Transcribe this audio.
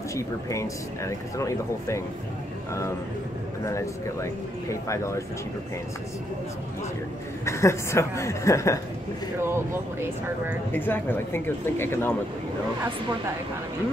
Cheaper paints, and because I don't need the whole thing. And then I just get like pay $5 for cheaper paints. It's easier. So your local Ace Hardware. Exactly. Like think economically, you know. Yeah, support that economy.